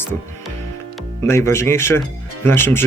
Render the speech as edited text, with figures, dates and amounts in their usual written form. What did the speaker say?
Najważniejsze w naszym życiu.